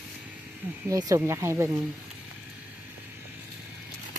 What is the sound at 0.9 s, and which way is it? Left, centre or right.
Speech, centre.